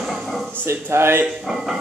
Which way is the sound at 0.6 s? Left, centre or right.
Right.